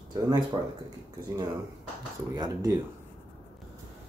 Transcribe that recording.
To the next part of the cookie, because you know, that's what we got to do.